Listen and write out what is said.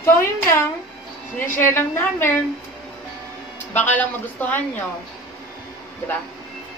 So, yun lang. Sinishare lang namin. Baka lang magustuhan nyo. Diba?